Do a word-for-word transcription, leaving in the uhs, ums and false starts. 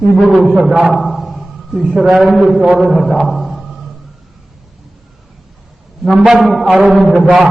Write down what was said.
Hebrew စကားဣသရေလပြောတဲ့စကားနံပါတ်အာရုံစကား။